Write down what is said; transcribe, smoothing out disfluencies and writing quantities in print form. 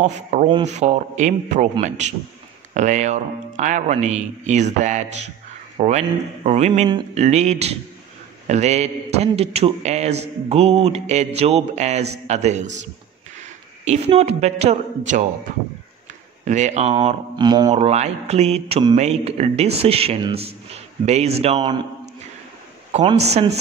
Of room for improvement. Their irony is that when women lead, they tend to as good a job as others, if not better job. They are more likely to make decisions based on consensus.